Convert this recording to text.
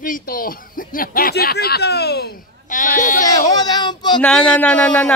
Frito. Cuchifrito. Que se joda un poquito. No.